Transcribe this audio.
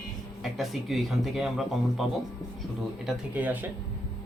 একটা সিকিউ এখান থেকে আমরা কমন পাবো, শুধু এটা থেকেই আসে।